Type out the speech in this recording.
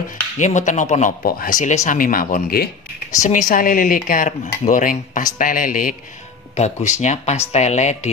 Nggih mboten napa-napa, hasilnya sami mawon nggih. Semisale lilik arep goreng pastel lilik, bagusnya pastele di.